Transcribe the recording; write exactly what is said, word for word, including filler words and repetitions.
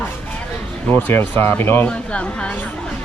โรเซียนซาพี่น้อง สามพัน.